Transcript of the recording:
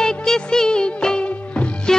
किसी के।